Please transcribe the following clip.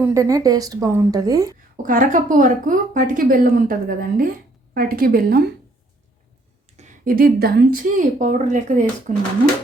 ఉంటేనే టేస్ట్ బాగుంటుంది. ఒక అరకప్పు వరకు పటికి బెల్లం ఉంటుంది కదండి, పటికి బెల్లం ఇది దంచి పౌడర్ లెక్క చేసుకున్నాను.